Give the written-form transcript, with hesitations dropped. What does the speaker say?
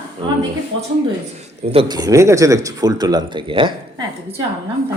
আমার দেখে পছন্দ হয়েছে। তুমি তো ঘেমে গেছে দেখছি ফুল টুল আনতে গিয়ে, হ্যাঁ? না, এত কিছু আনলাম।